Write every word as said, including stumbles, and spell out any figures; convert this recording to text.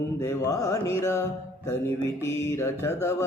వానిరా తనివి తీర చదవ.